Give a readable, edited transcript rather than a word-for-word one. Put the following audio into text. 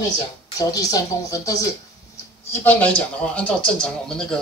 面讲调低3公分，但是一般来讲的话，按照正常我们那个。